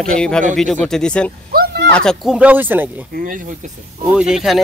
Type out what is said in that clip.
এইভাবে ভিডিও করতে দিয়েছেন। আচ্ছা, কুমড়া হয়েছে নাকি? ওই যে এখানে।